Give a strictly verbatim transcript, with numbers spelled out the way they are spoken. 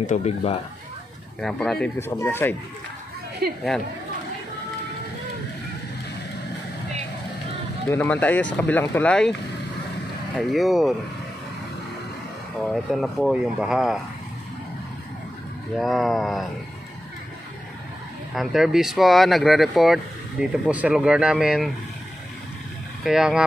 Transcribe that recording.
Tubig ba? Kailangan po natin ito sa kabilang side. Ayan. Doon naman tayo sa kabilang tulay. Ayun. O, ito na po yung baha. Yan. Hunter Beast po, ah, nagre-report dito po sa lugar namin. Kaya nga.